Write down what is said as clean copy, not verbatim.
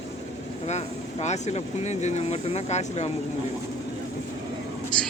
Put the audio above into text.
அதான் காசியில் புண்ணியம் செஞ்சால் மட்டும்தான் காசியில் அமுக்க முடியும்.